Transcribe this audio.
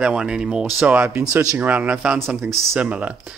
That one anymore. So I've been searching around and I found something similar.